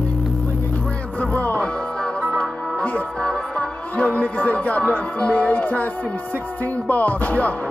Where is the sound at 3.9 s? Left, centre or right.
Left.